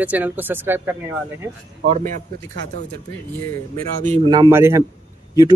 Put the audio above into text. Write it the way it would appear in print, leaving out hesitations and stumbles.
Channel को subscribe करने वाले हैं और मैं आपको दिखाता हूँ इधर पे, ये मेरा अभी नाम मारे है यूट्यूब।